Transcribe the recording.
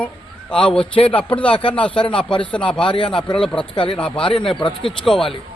ఆ వచ్చేటప్పటిదాకా నా సరే నా పరిస్థితి, నా భార్య నా పిల్లలు బ్రతకాలి, నా భార్య నేను బ్రతికించుకోవాలి.